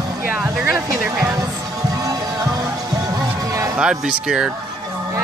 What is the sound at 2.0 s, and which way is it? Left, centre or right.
Music, right.